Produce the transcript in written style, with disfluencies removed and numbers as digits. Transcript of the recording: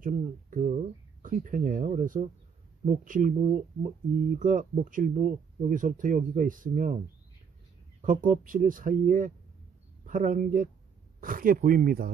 좀 큰 편이에요. 그래서 목질부, 이가 목질부 여기서부터 여기가 있으면 겉껍질 사이에 파란 게 크게 보입니다.